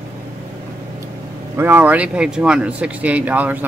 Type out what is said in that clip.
We already paid $268 a